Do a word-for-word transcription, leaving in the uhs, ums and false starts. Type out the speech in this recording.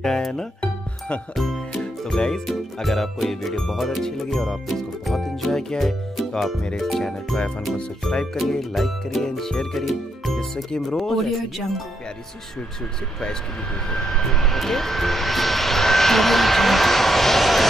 है ना। तो गाइज़ अगर आपको ये वीडियो बहुत अच्छी लगी और आपने इसको बहुत एंजॉय किया है तो आप मेरे इस चैनल टॉय फन को सब्सक्राइब करिए, लाइक करिए एंड शेयर करिए, जिससे कि हम रोज़ ऐसी ही प्यारी सी स्वीट स्वीट सी टॉयज़ की वीडियो दें। ओके।